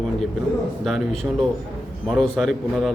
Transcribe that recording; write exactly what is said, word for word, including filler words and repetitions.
అని చెప్పినాం. దాని విషయంలో మరోసారి పునరా.